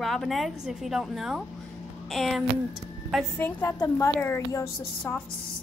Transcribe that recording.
Robin eggs, if you don't know. And I think that the mother used the soft.